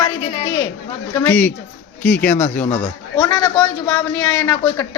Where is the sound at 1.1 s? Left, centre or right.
Centre.